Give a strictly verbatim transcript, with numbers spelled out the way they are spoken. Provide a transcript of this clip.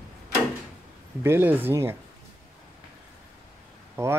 Belezinha. Ó,